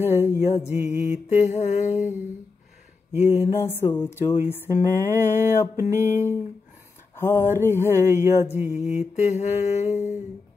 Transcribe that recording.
है या जीत है, ये ना सोचो इसमें अपनी हार है या जीत है।